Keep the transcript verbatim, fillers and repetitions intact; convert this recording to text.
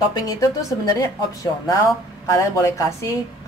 Topping itu tuh sebenarnya opsional, kalian boleh kasih.